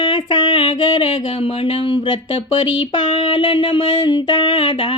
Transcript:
सागरगमनं व्रतपरिपालनमन्ता.